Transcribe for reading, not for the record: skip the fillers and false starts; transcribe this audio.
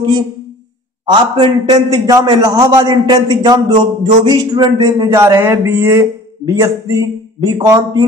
कि आपको entrance exam, Allahabad entrance exam जो भी स्टूडेंट देने जा रहे हैं, BA, BSc, BCom, तीन।